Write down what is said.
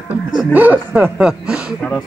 İçine girsin.